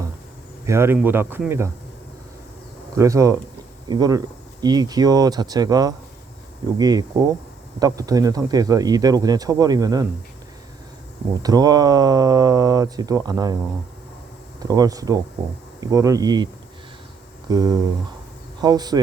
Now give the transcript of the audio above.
베어링보다 큽니다. 그래서 이거를 이 기어 자체가 여기에 있고 딱 붙어 있는 상태에서 이대로 그냥 쳐버리면은 뭐 들어가지도 않아요. 들어갈 수도 없고, 이거를 이 그 하우스에.